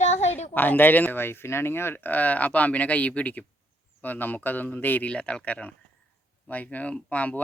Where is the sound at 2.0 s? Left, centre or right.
Left.